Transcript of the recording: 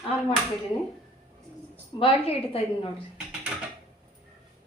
On ಮಾಡ್ತಿದ್ದೀನಿ. ಬಾಣಲಿ ಇಡ್ತಾಯಿದ್ದೀನಿ ನೋಡಿರಿ.